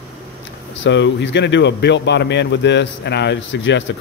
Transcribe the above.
So he's going to do a built bottom end with this, and I suggest a